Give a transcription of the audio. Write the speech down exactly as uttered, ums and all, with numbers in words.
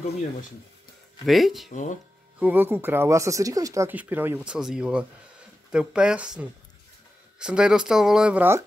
Komínem vaším. Viď? No. Takovou velkou krávu. Já jsem si říkal, že to nějaký špinavý ocazí, vole. To je úplně jasný. Jsem tady dostal, vole, vrak.